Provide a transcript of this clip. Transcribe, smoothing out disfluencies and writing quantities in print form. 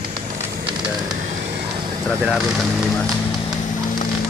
Detrás del árbol también hay más.